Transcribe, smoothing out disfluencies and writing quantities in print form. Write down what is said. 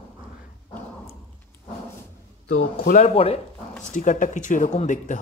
তো খোলার পরে স্টিকারটা কিছু এরকম দেখতে।